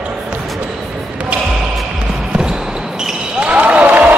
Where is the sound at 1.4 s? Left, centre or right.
Centre.